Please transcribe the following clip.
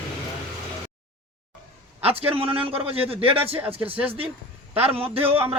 আজকের মনোনয়ন করবো, যেহেতু ডেট আছে, আজকের শেষ দিন, তার মধ্যেও আমরা।